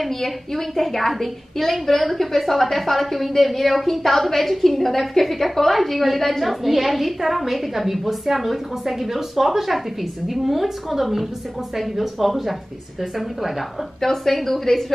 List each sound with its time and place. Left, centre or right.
0.0 s a woman's voice: centre
14.0 s a woman's voice: centre